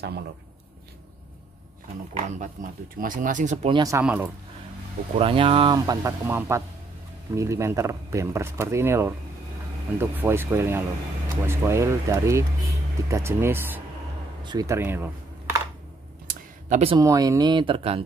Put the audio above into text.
Sama lur, dengan ukuran 4,7, masing-masing sepulnya sama lur, ukurannya 44,4 mm bumper seperti ini lur. Untuk voice coilnya lur, voice coil dari tiga jenis sweater ini lur. Tapi semua ini tergantung.